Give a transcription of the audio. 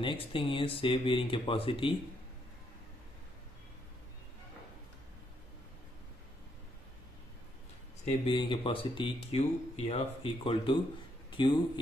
Next thing is safe bearing capacity. Safe bearing capacity QF equal to